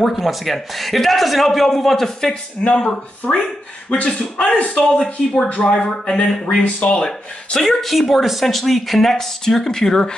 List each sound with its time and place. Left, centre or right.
0.0 s a man's voice: centre
2.8 s speech: centre
4.5 s speech: left
4.7 s speech: centre
6.4 s speech: left
7.0 s speech: centre
7.8 s a man's voice: centre